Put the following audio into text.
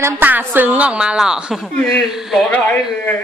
น้ำตาซึ้งออกมาหรอก นี่ร้องไห้เลย